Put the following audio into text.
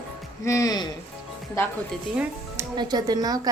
दाखवते ती. ह्याच्यात ना.